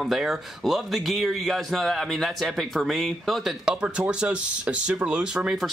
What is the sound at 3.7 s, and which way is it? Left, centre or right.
Speech, centre.